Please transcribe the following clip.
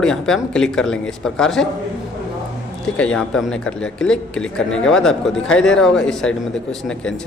यहाँ पे हम क्लिक कर लेंगे इस प्रकार से, ठीक है। यहाँ पे हमने कर लिया क्लिक। क्लिक करने के बाद आपको दिखाई दे रहा होगा इस साइड में देखो इसने कैंसिल।